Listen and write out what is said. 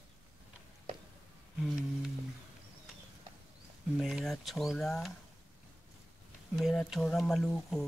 मेरा छोरा मलूक हो।